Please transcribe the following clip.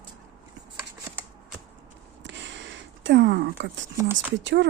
Так, а тут у нас п'ятерка.